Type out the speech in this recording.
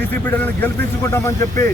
BC బిడ్డలను గెలిపించుకుంటామని చెప్పి.